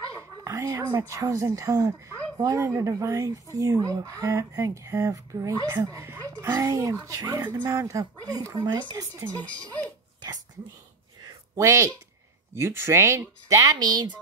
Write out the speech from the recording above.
I am a chosen talent, one of the divine few who have great power. I am trained on the mountain, waiting for my destiny. Destiny. Wait, you train? That means.